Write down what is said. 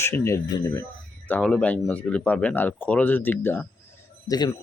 Net দিয়ে নেবেন, তাহলে বাইং মাছগুলি পাবেন। আর খরচের দিকটা দেখেন।